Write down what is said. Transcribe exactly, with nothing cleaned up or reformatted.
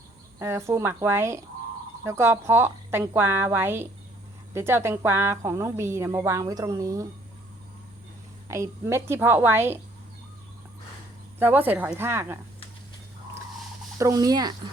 เอ่อฟูหมักไว้ แล้วก็เพาะแตงกวาไว้ เดี๋ยวจะเอาแตงกวาของน้องบีเนี่ยมาวางไว้ตรงนี้ ไอ้เม็ดที่เพาะไว้ แต่ว่าเศษหอยทากอะ ตรงเนี้ย